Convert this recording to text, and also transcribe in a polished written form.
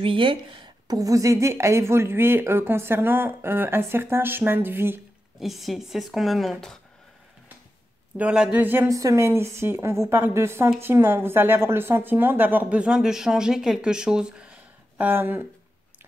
Juillet pour vous aider à évoluer concernant un certain chemin de vie ici. C'est ce qu'on me montre. Dans la deuxième semaine ici, on vous parle de sentiments. Vous allez avoir le sentiment d'avoir besoin de changer quelque chose.